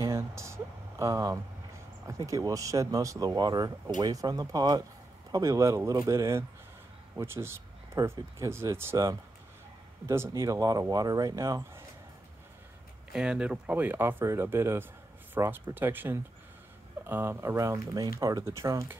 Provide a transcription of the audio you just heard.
And I think it will shed most of the water away from the pot. Probably let a little bit in, which is perfect because it doesn't need a lot of water right now. And it'll probably offer it a bit of frost protection around the main part of the trunk.